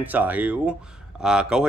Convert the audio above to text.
Sở hữu cấu.